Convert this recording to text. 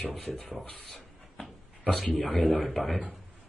Cette force. Parce qu'il n'y a rien à réparer.